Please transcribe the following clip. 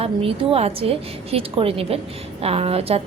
মৃদু আঁচে হিট করে নেবেন, যাতে।